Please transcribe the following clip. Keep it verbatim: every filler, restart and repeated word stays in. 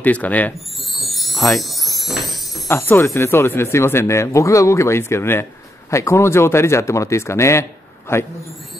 っていいですかね。はい。あ、そうですね、そうですね。すいませんね。僕が動けばいいんですけどね。はい、この状態でじゃあやってもらっていいですかね。はい。